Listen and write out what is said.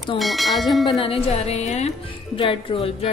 तो आज हम बनाने जा रहे हैं ब्रेड रोल।